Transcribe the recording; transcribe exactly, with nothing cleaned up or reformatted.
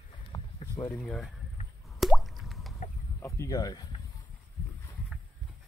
Let's let him go. Off you go.